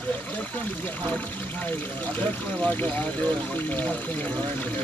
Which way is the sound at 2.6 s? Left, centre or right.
Centre.